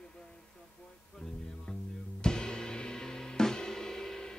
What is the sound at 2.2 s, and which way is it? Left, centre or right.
Music, left.